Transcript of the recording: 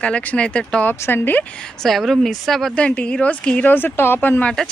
Collection అయితే tops అండి. So ఎవరు మిస్ అవ్వద్దు. అంటే ఈ రోజుకి ఈ రోజు టాప్ అనమాట.